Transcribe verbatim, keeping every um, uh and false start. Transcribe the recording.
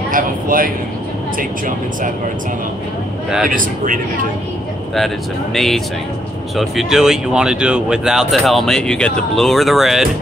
Have a flight and take jump inside of our tunnel. That Give you some great images. That is amazing. So if you do it, you want to do it without the helmet. You get the blue or the red.